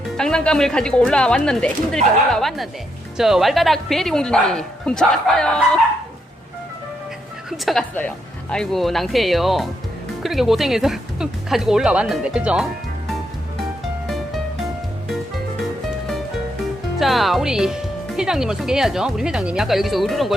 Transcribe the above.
장난감을 가지고 올라왔는데, 힘들게 올라왔는데 저 왈가닥 베리 공주님이 훔쳐갔어요. 훔쳐갔어요. 아이고, 낭패예요. 그렇게 고생해서 가지고 올라왔는데, 그죠? 자, 우리 회장님을 소개해야죠. 우리 회장님이 아까 여기서 으르렁.